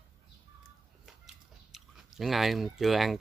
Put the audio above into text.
Những ai chưa ăn.